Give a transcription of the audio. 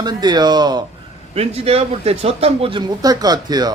하는데요. 왠지 내가 볼 때 저탄고지 못할 것 같아요.